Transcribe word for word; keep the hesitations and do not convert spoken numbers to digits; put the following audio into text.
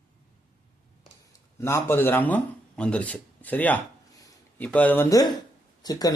நாற்பது கிராமு வந்துருச்சு. சரியா? இப்போ அது வந்து சிக்கன்.